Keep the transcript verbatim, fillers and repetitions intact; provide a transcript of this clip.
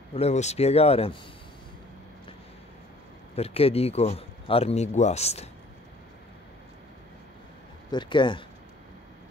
Volevo spiegare perché dico armi guaste. Perché?